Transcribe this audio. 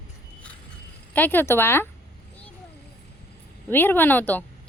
काय करतो बाळा? विहीर बनवतो.